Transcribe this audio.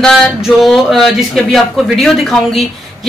जो जिसकी अभी आपको वीडियो दिखाऊंगी।